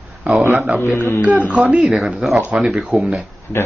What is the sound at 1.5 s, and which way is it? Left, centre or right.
Speech, centre.